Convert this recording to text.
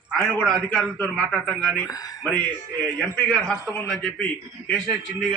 ఆయన కూడా అధికారులతో మాట్లాడటం కానీ, మరి ఎంపీ గారి హస్తం ఉందని చెప్పి కేశినేని చిన్ని.